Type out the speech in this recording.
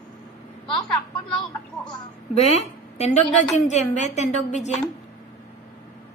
Mau sakot lang dako lang. Be, tindog daw Jim Jim, be, tindog be Jim.